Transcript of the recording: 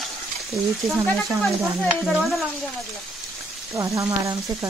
तो ये चीज़ हमेशा हमें ध्यान रखनी है। तो आराम आराम से।